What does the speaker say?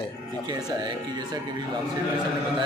देखिए, ऐसा है कि जैसा कि अभी आपसे ने बताया।